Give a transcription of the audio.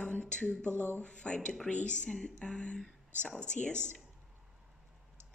Down to below 5 degrees and Celsius.